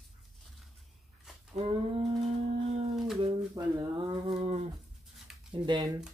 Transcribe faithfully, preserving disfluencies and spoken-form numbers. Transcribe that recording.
Oh, ganun pala. And then,